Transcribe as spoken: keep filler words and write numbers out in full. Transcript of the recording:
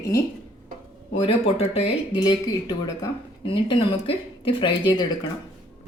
ഇനി ഓരോ പൊട്ടറ്റോയെ ഇതിലേക്ക് ഇട്ട് കൊടുക്കാം. എന്നിട്ട് നമുക്ക് ഇത് ഫ്രൈ ചെയ്തെടുക്കണം.